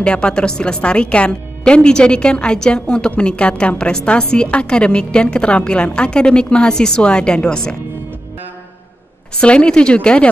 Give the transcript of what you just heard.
Dapat terus dilestarikan dan dijadikan ajang untuk meningkatkan prestasi akademik dan keterampilan akademik mahasiswa dan dosen. Selain itu juga